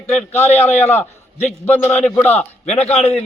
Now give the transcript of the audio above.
కార్యాలయాల దిగ్బంధనానికి కూడా వెనకాడేది.